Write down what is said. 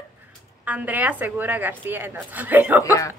Andrea Segura Garcia, and that's all I know. Yeah.